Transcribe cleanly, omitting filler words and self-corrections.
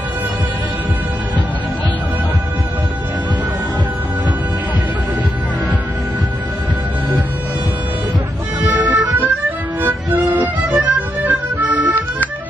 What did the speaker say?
(no speech)